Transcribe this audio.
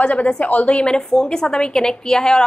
ज़बरदस्त है। ऑल्दो ये मैंने फ़ोन के साथ अभी कनेक्ट किया है और।